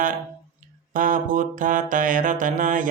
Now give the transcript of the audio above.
พระพุทธไตรรัตนญ